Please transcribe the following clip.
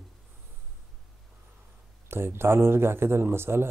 طيب تعالوا نرجع كده للمسألة.